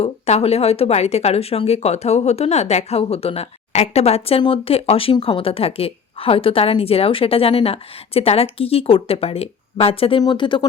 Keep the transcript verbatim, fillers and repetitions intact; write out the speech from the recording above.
তাহলে হয়তো বাড়িতে কারোর সঙ্গে কথাও হতো না, দেখাও হতো না। একটা বাচ্চার মধ্যে অসীম ক্ষমতা থাকে, হয়তো তারা নিজেরাও সেটা জানে না যে তারা কি কি করতে পারে। বাচ্চাদের মধ্যে তো কোনো।